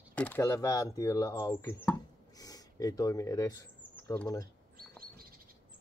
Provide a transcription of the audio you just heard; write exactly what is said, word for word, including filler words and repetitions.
Pitkällä vääntiöllä auki. Ei toimi edes tommonen.